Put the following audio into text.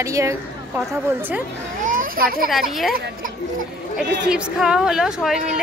দাঁড়িয়ে কথা বলছে মাঠে দাঁড়িয়ে। একটু চিপস খাওয়া হলো সবাই মিলে।